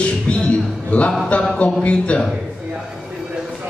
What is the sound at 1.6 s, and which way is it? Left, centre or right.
Speech, left.